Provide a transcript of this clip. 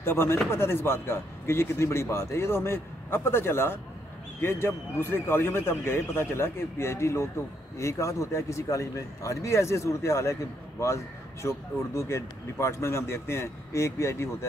तब हमें नहीं पता था इस बात का कि ये कितनी बड़ी बात है। ये तो हमें अब पता चला कि जब दूसरे कॉलेजों में तब गए, पता चला कि पीएचडी लोग तो एक आध होता है किसी कॉलेज में। आज भी ऐसी सूरत हाल है कि बाज़ उर्दू के डिपार्टमेंट में हम देखते हैं एक पीएचडी होता है।